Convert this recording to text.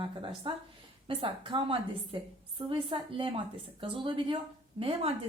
Arkadaşlar. Mesela K maddesi sıvıysa L maddesi gaz olabiliyor. M maddesi